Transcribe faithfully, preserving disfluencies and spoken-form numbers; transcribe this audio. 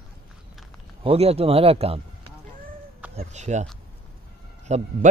हो गया तुम्हारा काम? अच्छा, सब।